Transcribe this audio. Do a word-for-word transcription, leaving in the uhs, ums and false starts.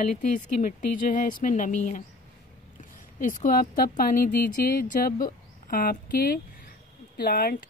डाली थी, इसकी मिट्टी जो है इसमें नमी है। इसको आप तब पानी दीजिए जब आपके प्लांट।